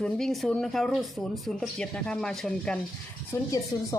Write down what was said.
0วิ่ง0นะคะรูด0 0กับ7นะคะมาชนกัน 07 02